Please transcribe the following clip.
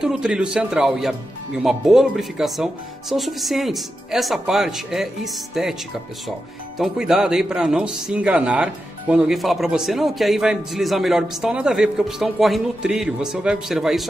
No trilho central e uma boa lubrificação são suficientes. Essa parte é estética, pessoal. Então cuidado aí para não se enganar quando alguém falar para você, não, que aí vai deslizar melhor o pistão, nada a ver, porque o pistão corre no trilho. Você vai observar isso.